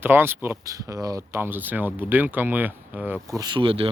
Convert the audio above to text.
Транспорт там за цими от будинками курсує.